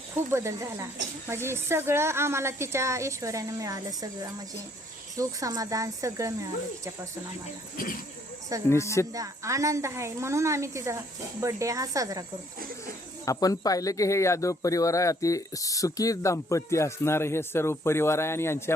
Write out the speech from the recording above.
खूप बदल झाला. म्हणजे सगळं आम्हाला तिच्या ऐश्वर्याने मिळालं सगळं, म्हणजे सुख समाधान सगळं मिळालं तिच्यापासून आम्हाला सगळं. आनंद आनंद आहे, म्हणून आम्ही तिचा बड्डे हा साजरा करतो. आपण पाहिलं की हे यादव परिवार आहे, अति सुखी दाम्पत्य असणार हे सर्व परिवार आहे आणि यांच्या.